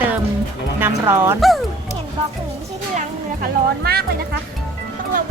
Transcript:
ติมน้ำร้อน เห็นก๊อกตรงนี้ไม่ใช่ที่ล้างมือนะคะ ร้อนมากเลยนะคะ ต้องระ